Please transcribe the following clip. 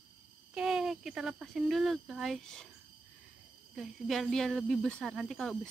Oke, kita lepasin dulu guys. Guys, biar dia lebih besar. Nanti kalau besar.